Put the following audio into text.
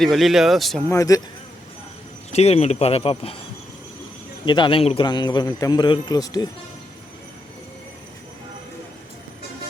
வெளியில் செம்ம இது ஸ்ரீவரிமேடு பாதை பார்ப்போம். இங்கே தான் அதையும் கொடுக்குறாங்க. இங்கே பாருங்க, டெம்பரரி க்ளோஸ்டு.